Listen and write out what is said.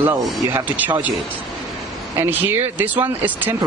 Low, you have to charge it. And here, this one is temporary.